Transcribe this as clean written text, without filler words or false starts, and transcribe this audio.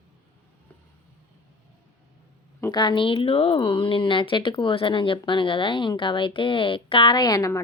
ఇంకా నీళ్ళు నిన్న చెట్టుకు పోసానని చెప్పాను కదా, ఇంకా అవైతే కారాయి అన్నమాట.